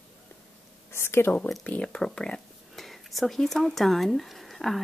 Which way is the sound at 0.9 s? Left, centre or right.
Left.